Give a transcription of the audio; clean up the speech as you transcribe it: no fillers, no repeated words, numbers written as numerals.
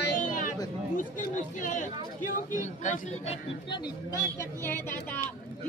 मुश्किल मुश्किल है, क्योंकि कोसली का टिप्पण इतना चकी है दादा।